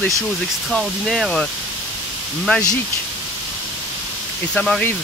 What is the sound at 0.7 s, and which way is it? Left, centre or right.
Speech, centre.